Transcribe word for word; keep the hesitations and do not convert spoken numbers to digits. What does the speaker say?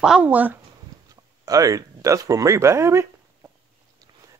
Four. Hey, that's for me, baby.